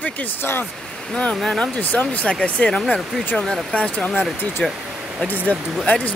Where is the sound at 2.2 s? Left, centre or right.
Left.